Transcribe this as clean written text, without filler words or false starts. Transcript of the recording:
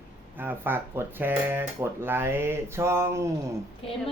ฝากกดแชร์ กดไลค์ช่อง เค